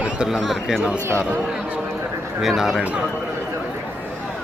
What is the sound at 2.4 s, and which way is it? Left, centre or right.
Speech, centre.